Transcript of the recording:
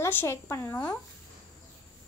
ஷேக் பண்ணணும்.